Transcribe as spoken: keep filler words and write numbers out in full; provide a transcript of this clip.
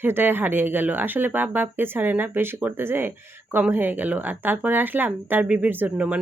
সেটাই হারিয়ে গেল। আসলে বাপ বাপকে ছাড়ে না, বেশি করতে যেয়ে কম হয়ে গেল। আর তারপরে আসলাম তার বিবির জন্য, মানে।